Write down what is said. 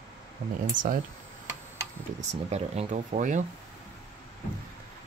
On the inside. I'll do this in a better angle for you.